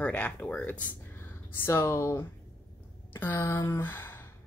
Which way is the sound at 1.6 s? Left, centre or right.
Left.